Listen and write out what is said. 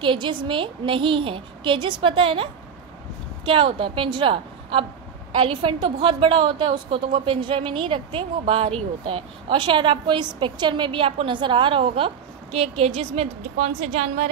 केजेस में नहीं है। केजेस पता है ना क्या होता है? पिंजरा। अब एलिफेंट तो बहुत बड़ा होता है, उसको तो वो पिंजरे में नहीं रखते, वो बाहर ही होता है। और शायद आपको इस पिक्चर में भी आपको नज़र आ रहा होगा कि केजेस में कौन से जानवर।